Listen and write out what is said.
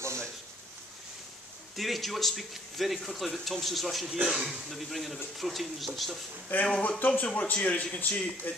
Worm Nets. Davy, do you want to speak very quickly about Thompson's ration here and maybe bring in about proteins and stuff? Well, what Thompson works here, as you can see, it